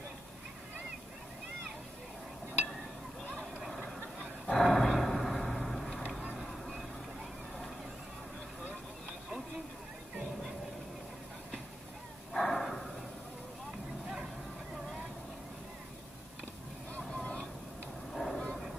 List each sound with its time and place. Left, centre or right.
3.6 s vehicle: centre
4.5 s a sound: centre
6.3 s vehicle: centre
12.3 s bow-wow: centre
16.9 s vehicle: centre
18.1 s vehicle: centre